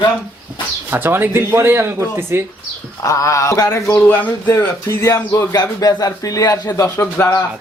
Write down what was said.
আচ্ছা, অনেকদিন পরেই আমি করতেছি। গরু আমি যে ফ্রিজিয়ান গাবি বেচার প্লেয়ার, সে দর্শক যারা।